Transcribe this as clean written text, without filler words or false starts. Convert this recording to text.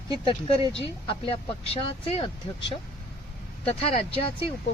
की तटकरेजी आपल्या पक्षाचे अध्यक्ष तथा राज्याचे.